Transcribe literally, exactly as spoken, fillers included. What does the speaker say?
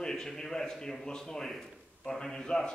Чернівецької обласної організації.